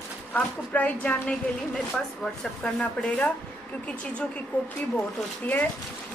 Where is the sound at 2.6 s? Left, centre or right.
Centre.